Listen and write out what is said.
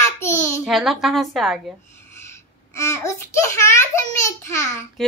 थैला कहाँ से आ गया? उसके हाथ में था।